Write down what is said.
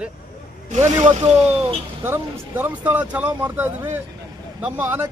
ಏನಿವತ್ತು ಧರ್ಮಸ್ಥಳ ಚಲೋ ಮಾಡ್ತಾ ಇದ್ವಿ. ನಮ್ಮ.